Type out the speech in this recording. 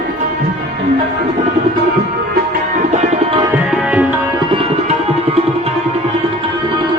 (no speech)